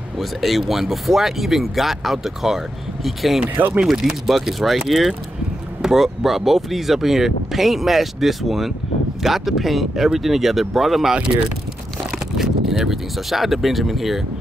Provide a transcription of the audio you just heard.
was A1. Before I even got out the car, he came help me with these buckets right here. Brought both of these up in here, paint matched this one, got the paint, everything together, brought them out here and everything. So shout out to Benjamin here.